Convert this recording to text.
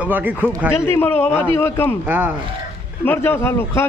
बाकी खूब खाइए। जल्दी मरो, आबादी हो कम। हाँ। मर जाओ सालो खा।